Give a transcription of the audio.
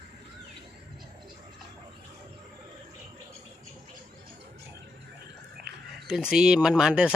เป็นสีมันๆ แต่